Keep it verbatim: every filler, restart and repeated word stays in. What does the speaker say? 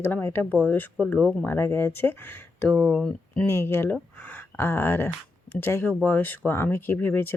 দেখলাম একটা বয়স্ক লোক মারা গেছে, তো নিয়ে গেল। আর যাই হোক, বয়স্ক, আমি কি ভেবেছিলাম।